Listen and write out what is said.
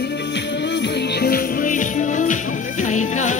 Buisu, Buisu phaikha.